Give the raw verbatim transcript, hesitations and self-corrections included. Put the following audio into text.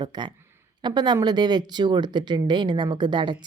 കൊടുക്കാൻ. അപ്പോൾ നമ്മളിത് വെച്ച് കൊടുത്തിട്ടുണ്ട്. ഇനി നമുക്കിത് അടച്ച്.